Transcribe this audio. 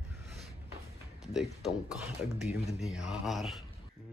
देखता हूँ कहाँ रख दिए मैंने यार।